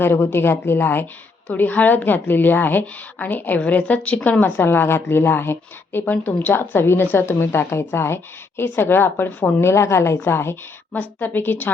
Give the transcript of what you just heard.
घरगुती घातलेला आहे, थोडी हळद घातलेली आहे आणि एव्हरेस्टचा चिकन मसाला घातलेला आहे. ते पण तुमच्या चवीनुसार तुम्ही टाकायचं आहे. हे सगळं आपण फोडणीला घालायचं आहे. मस्तपैकी छान.